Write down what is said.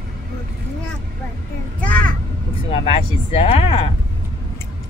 복숭아 맛있어? 복숭아 맛있어?